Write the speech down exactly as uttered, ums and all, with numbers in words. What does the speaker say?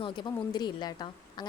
നോക്കിയപ്പോൾ മുന്തിരി ഇല്ല കേട്ടോ. അങ്ങനെ.